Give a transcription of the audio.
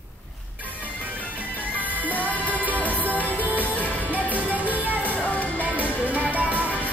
もう遅い夏が似合う女の子なら。